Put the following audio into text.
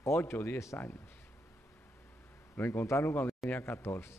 8 o 10 años. Lo encontraron cuando tenía 14.